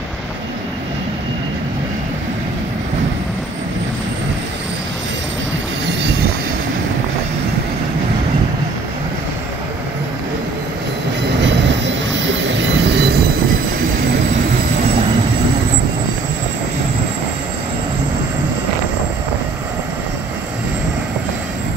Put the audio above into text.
(no speech)